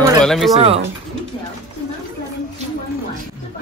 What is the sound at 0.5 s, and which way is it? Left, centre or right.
Speech, centre.